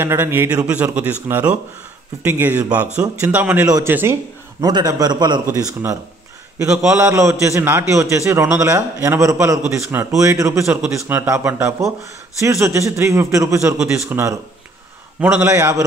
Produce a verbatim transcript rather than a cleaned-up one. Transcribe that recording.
Hundred and eighty rupees వరకు తీసుకున్నారు fifteen kgs box. చింతామణిలో వచ్చేసి నూట డెబ్బై రూపాయల వరకు తీసుకున్నారు. ఇక కోలార్లో వచ్చేసి నాటి వచ్చేసి రెండు వందల ఎనభై రూపాయల వరకు తీసుకున్నారు, two eighty rupees వరకు తీసుకున్నారు top and top. Seeds వచ్చేసి three fifty rupees వరకు తీసుకున్నారు, మూడు వందల యాభై.